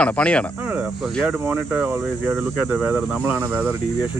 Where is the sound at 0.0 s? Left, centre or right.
Centre.